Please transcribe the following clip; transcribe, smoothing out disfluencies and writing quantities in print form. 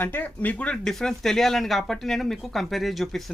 అంటే మీకు కూడా డిఫరెన్స్ తెలియాలని కాబట్టి నేను మీకు కంపేర్ చేసి చూపిస్తున్నాను.